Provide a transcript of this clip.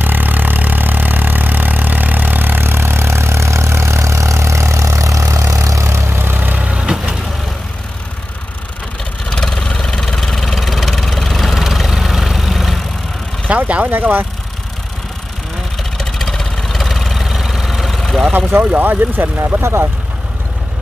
Sáu chảo nha các bạn. Vỏ thông số vỏ dính sình bít hết rồi.